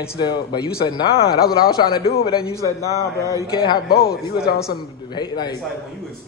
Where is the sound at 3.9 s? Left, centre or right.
Left.